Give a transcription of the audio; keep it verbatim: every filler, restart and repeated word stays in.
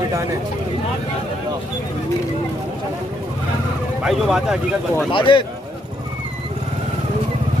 भाई जो बात है हकीकत।